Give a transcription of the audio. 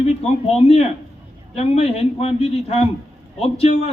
วิตของผมเนี่ย ยังไม่เห็นความยุติธรรม ผมเชื่อว่า